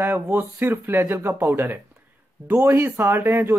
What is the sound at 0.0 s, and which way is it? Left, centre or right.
Speech, right.